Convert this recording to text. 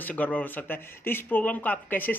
से गड़बड़ हो सकता है। तो इस प्रॉब्लम को आप कैसे